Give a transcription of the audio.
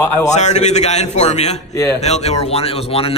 Sorry to be the guy inform you. Yeah. They were one. It was 1-9.